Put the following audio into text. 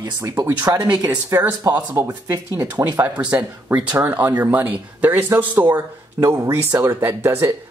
But we try to make it as fair as possible with 15 to 25% return on your money. There is no store, no reseller that does it.